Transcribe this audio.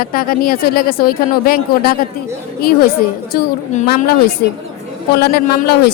টাকা নিয়ে চলে গেছে, ওইখানেও ব্যাংকও ডাকাতি হয়েছে, চুর মামলা হয়েছে, পলানের মামলা হয়েছে।